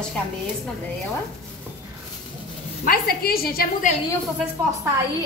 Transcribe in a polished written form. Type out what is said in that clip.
Acho que é a mesma dela. Mas isso aqui, gente, é modelinho, se vocês postar aí,